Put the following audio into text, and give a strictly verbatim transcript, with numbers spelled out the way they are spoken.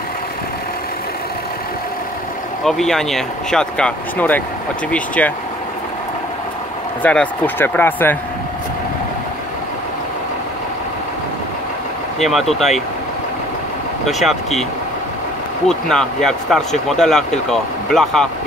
Owijanie, siatka, sznurek oczywiście. Zaraz puszczę prasę. Nie ma tutaj do siatki płótna jak w starszych modelach, tylko blacha.